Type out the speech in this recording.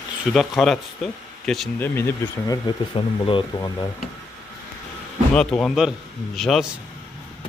Түсү да кара түстө, кечинде минип жүрсөңөр, өтө сонун болот, туугандар. Мына, туугандар, жаз.